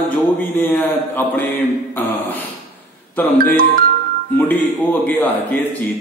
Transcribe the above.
جو وی نیں اپنے دھرم دے مڈھی، اوہ اگے آ کے اس چیز۔